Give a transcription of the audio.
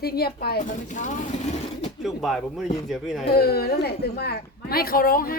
ที่เงียบไปเขาไม่ชอบ ช่วงบ่ายผมไม่ได้ยินเสียงพี่นาย เออนั่นแหละถึงว่าไม่เขาร้องไห้